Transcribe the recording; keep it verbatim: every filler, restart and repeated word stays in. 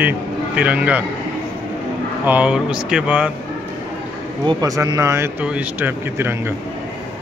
तिरंगा, और उसके बाद वो पसंद ना आए तो इस टाइप की तिरंगा।